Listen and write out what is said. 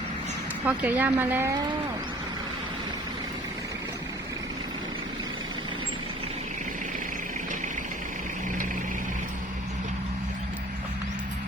พ่อเกี่ยวหญ้ามาแล้ว